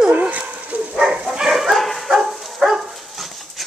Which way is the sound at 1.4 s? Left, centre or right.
Centre.